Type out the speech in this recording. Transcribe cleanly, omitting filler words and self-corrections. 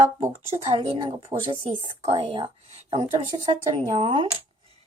목추 달리는 거 보실 수 있을 거예요. 0.14.0.